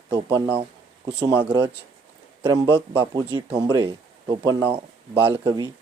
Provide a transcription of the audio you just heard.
टोपणनाव कुसुमाग्रज. त्र्यंबक बापूजी ठोंबरे, टोपणनाव बालकवी.